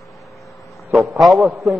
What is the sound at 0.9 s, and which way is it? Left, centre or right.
Speech, centre.